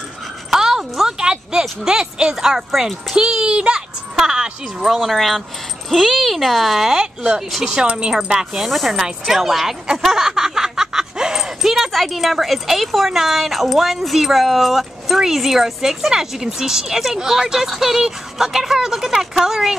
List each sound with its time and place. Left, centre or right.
0.5 s a sound: centre
2.3 s a child's voice: centre
5.1 s speech: centre
7.8 s a child's voice: right
8.1 s speech: centre
8.5 s speech: centre
10.0 s a sound: centre
11.9 s speech: centre